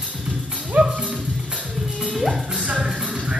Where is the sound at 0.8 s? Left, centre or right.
Right.